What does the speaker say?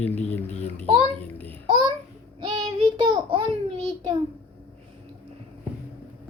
Geldi geldi geldi geldi geldi. 10 video, 10 video.